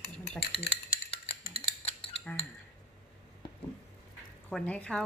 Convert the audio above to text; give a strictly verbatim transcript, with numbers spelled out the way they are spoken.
มันจะคิด อ่า คนให้เข้า